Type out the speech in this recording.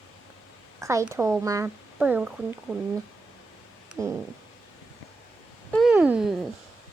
ใครโทรมาเปิดคุณนะ